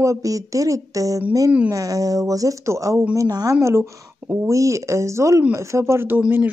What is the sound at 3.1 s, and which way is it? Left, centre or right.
Speech, right.